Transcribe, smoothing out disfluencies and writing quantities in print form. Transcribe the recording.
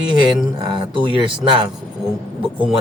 2 years na kung.